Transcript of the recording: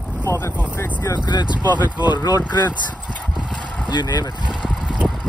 Perfect for fixed gear crits, perfect for road crits, you name it.